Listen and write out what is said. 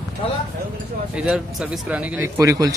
इधर सर्विस कराने के लिए पूरी खुल।